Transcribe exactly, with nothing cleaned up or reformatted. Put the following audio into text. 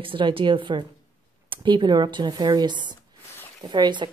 Makes it ideal for people who are up to nefarious, nefarious.